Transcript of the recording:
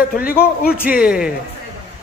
돌리고, 옳지.